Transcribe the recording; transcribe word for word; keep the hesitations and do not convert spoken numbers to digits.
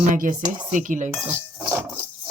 ધીમા ગેસે શેકી લઈશું.